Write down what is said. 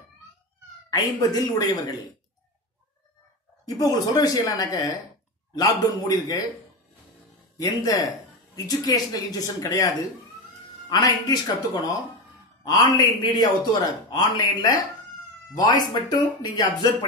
ஐம்பதில் உடையவர்களே, இப்போ உங்களுக்கு சொல்ற விஷயம் என்னன்னாக்க, லாக்டவுன் மூடி இருக்கு, எந்த எஜுகேஷனல் இன்ஸ்டிடியூஷன் கிடையாது. ஆனா இங்கிலீஷ் கத்துக்கணும். ஆன்லைன் மீடியா ஒத்து வராது. ஆன்லைன்ல வாய்ஸ் மட்டும் நீங்க அப்சர்வ்.